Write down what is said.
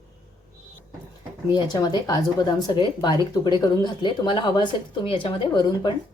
मी याच्यामध्ये काजू बदाम सगळे बारीक तुकडे करून घातले. तुम्हाला हवं असेल तर तुम्ही याच्यामध्ये वरून पण.